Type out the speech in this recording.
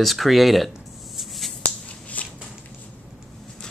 Is created.